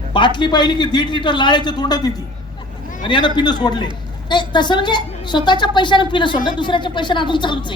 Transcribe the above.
बाटली पाहिली की 1.5 लिटर लाळेच्या तोंडात येते आणि यानं पिणं सोडले. नाही, तसं म्हणजे स्वतःच्या पैशाने पिणं सोडलं, दुसऱ्याच्या पैशाने अजून चालूच आहे.